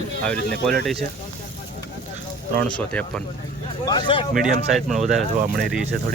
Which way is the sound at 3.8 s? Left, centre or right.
Centre.